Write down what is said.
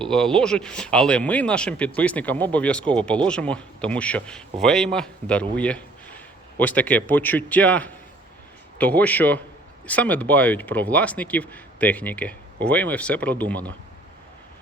Ложать, але ми нашим підписникам обов'язково положимо, тому що Вейма дарує ось таке почуття того, що саме дбають про власників техніки. У Вейми все продумано.